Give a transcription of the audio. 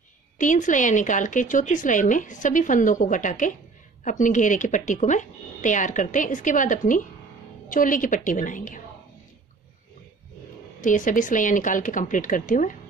3 सिलाइयाँ निकाल के चौथी सिलाई में सभी फंदों को घटा के अपनी घेरे की पट्टी को मैं तैयार करते हैं। इसके बाद अपनी चोली की पट्टी बनाएंगे। तो ये सभी सिलाइयाँ निकाल के कंप्लीट करती हूँ मैं।